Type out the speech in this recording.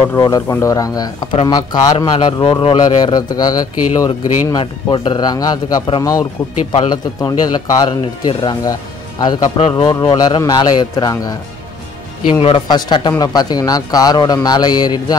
Road roller கொண்டு வராங்க. அப்புறமா கார் மேலே ரோட் ரோலர் ஏறுறதுக்காக கீழே ஒரு க்ரீன் மேட் போட்டுடுறாங்க. அதுக்கப்புறமா ஒரு குட்டி பள்ளத்தை தோண்டி அதில் காரை நிறுத்திடுறாங்க. அதுக்கப்புறம் ரோட் ரோலரை மேலே ஏற்றுறாங்க. இவங்களோட ஃபர்ஸ்ட் அட்டம்ல பார்த்தீங்கன்னா காரோட மேலே ஏறிடுது.